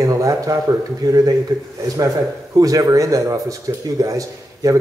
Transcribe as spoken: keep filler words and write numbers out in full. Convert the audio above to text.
In a laptop or a computer that you could, as a matter of fact, who's ever in that office except you guys, you have a